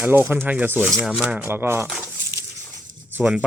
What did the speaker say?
โลกค่อนข้างจะสวยงามมาก แล้วก็ ส่วน